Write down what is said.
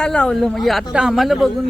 लावलं म्हणजे आता आम्हाला बघून.